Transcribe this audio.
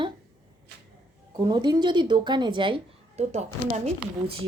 কোনো দিন যদি দোকানে যাই তো তখন আমি বুঝি।